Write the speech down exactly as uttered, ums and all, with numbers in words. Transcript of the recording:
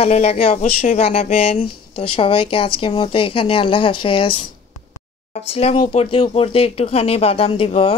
ভালো লাগে অবশ্যই বানাবেন। তো সবাইকে আজকের মতো এখানে আল্লাহ হাফেজ। ভাবছিলাম উপর দিয়ে উপর দিয়ে একটুখানি বাদাম দিব।